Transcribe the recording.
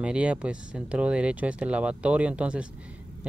Pues entró derecho a este lavatorio, entonces.